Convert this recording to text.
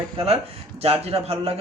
Colour, যার যেটা ভালো লাগে।